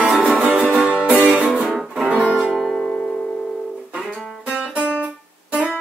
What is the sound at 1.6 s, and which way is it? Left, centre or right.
Music, centre.